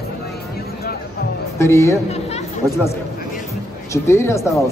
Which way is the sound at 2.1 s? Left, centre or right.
Left.